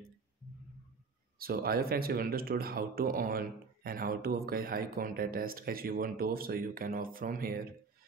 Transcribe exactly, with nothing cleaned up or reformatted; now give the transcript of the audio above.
So I hope friends you understood how to on and how to off guys high contrast test. Guys, you want to off, so you can off from here.